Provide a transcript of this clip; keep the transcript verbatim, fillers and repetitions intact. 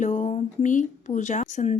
Hello, मी पूजा. संध्या.